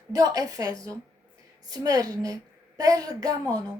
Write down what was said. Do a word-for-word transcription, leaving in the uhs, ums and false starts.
Do Efezu, Smyrny, Pergamonu.